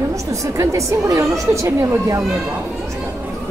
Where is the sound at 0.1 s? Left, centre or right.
Right.